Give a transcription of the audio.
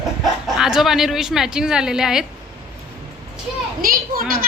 आजोबा आणि रुईश मॅचिंग झालेले आहेत. नीट फोटो.